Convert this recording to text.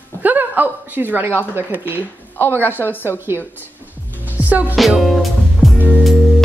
Coco! Oh, she's running off with her cookie. Oh my gosh, that was so cute. So cute.